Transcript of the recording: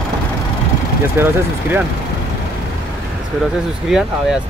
Y espero se suscriban. Espero se suscriban. A ver,